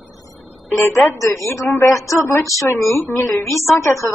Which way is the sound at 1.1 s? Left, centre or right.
Left.